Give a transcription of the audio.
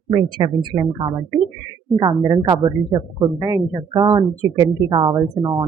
Wait చేయించలేము కాబట్టి ఇంకా అందరం కబుర్లు చెప్పుకుంటా ఎంచక్కా చికెన్కి కావాల్సిన.